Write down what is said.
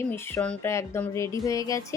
মিশ্রণটা একদম রেডি হয়ে গেছে।